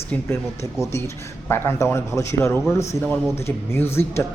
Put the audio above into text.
Screen প্লের মধ্যে গতির প্যাটার্নটা অনেক ভালো ছিল। আর ওভারঅল সিনেমার মধ্যে যে মিউজিকটা